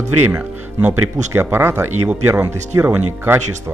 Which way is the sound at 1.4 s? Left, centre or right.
Right.